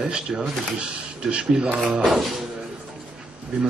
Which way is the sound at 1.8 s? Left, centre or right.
Centre.